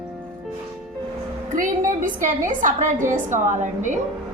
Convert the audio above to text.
క్రీమ్ని బిస్కెట్ని సపరేట్ చేసుకోవాలండి.